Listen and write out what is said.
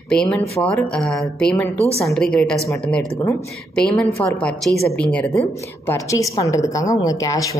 Payment to sundry creditors மட்டும்தான் எடுத்துக்கணும். Payment for purchase அப்படிங்கிறது பர்ச்சேஸ் பண்ணுறதுக்காக அவங்க கேஷ்.